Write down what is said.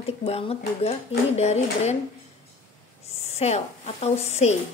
Cantik banget juga. Ini dari brand Sel atau C.